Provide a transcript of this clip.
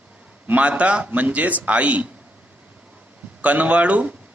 माता म्हणजेच आई. कनवाळू.